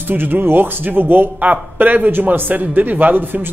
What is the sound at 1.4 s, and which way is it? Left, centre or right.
A man's voice, right.